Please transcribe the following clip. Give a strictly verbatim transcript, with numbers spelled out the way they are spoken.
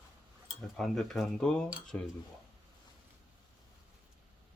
반대편도 조여주고.